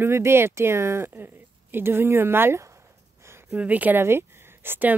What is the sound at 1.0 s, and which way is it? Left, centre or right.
Speech, right.